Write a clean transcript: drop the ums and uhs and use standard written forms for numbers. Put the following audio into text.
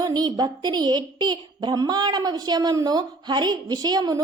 నీ భక్తిని ఎట్టి బ్రహ్మాండము విషయమును హరి విషయమును.